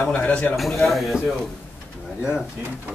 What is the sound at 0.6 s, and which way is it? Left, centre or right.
Speech, centre.